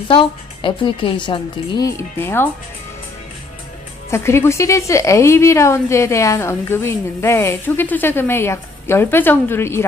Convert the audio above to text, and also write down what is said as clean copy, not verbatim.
분석 애플리케이션 등이 있네요. 자, 그리고 시리즈 A, B 라운드에 대한 언급이 있는데 초기 투자금의 약 10배 정도를 이